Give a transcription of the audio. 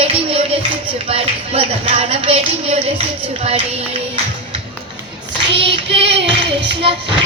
വെടിഞ്ഞു രസിച്ചു പാടി, മതപ്രാണം വെടിഞ്ഞു രസിച്ചു പാടി. ശ്രീകൃഷ്ണ.